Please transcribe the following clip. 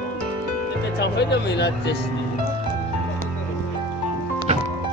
这长飞都没了，这是的。